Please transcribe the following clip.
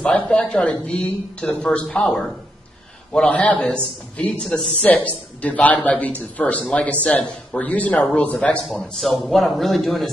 If I factor out a v to the first power, what I'll have is v to the sixth divided by v to the first. And like I said, we're using our rules of exponents. So what I'm really doing is